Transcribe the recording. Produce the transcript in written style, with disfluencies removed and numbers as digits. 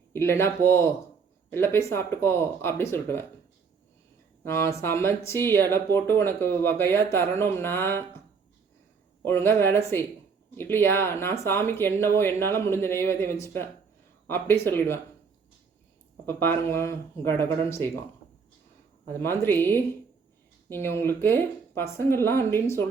இல்லைன்னா போ, வெளில போய் சாப்பிட்டுக்கோ அப்படி சொல்லிடுவேன். நான் சமைச்சு இலை போட்டு உனக்கு வகையாக தரணும்னா ஒழுங்காக வேலை செய், இல்லையா நான் சாமிக்கு என்னவோ என்னால் முடிஞ்ச நெய்வேத்தியம் வச்சுப்பேன் அப்படி சொல்லிடுவேன். அப்போ பாருங்களேன், கடகடன்னு செய்வான். அது மாதிரி நீங்கள் உங்களுக்கு பசங்கள்லாம் அப்படின்னு.